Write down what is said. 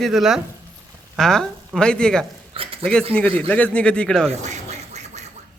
तुला हा माहिती आहे का? लगेच निघती, लगेच निघती. इकडे बघा.